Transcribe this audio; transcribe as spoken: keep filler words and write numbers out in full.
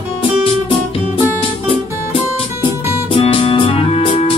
(no speech)